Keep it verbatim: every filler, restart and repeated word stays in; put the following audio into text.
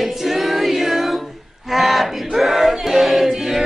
To you. Happy birthday, dear.